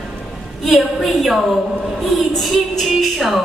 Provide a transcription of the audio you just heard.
也会有1000只手。